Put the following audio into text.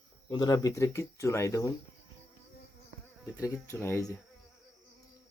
বন্ধুরা, ভিতরে কিচ্ছু নাই, দেখুন ভিতরে কিচ্ছু নাই, এই যে।